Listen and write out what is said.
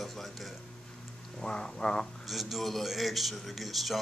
Stuff like that. Wow, wow. Just do a little extra to get stronger.